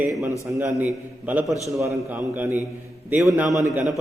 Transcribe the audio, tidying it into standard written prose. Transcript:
మన సంఘాన్ని బలపరిచిన వారం కాము. కానీ దేవుని నామాన్ని.